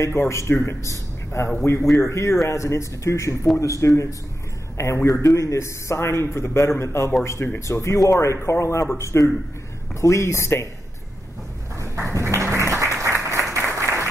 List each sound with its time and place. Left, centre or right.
0.0 s a man's voice: left
5.2 s a man's voice: left
7.7 s a man's voice: left
11.8 s applause: right